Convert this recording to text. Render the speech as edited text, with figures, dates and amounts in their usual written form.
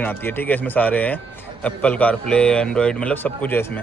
आती है, ठीक है। इसमें सारे हैं, एप्पल कारप्ले, एंड्रॉयड, मतलब सब कुछ है इसमें।